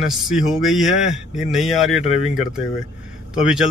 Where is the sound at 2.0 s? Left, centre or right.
Left.